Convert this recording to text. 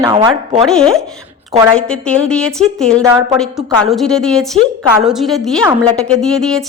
নেওয়ার পরে কড়াইতে তেল দিয়েছি, তেল দেওয়ার পর একটু কালো জিরে দিয়েছি, কালো জিরে দিয়ে আমলাটাকে দিয়ে দিয়েছি।